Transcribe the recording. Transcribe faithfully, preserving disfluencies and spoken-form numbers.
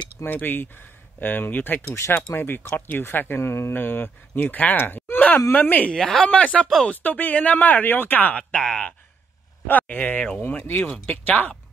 Maybe um, you take to shop, maybe caught you fucking uh, new car. Mamma mia, how am I supposed to be in a Mario Kart? Uh, you have a big job.